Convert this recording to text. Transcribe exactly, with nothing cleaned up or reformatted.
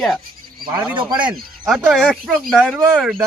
વાળવી તો પડે ને. આ તો એક્સપ્રેસ ડ્રાઈવર.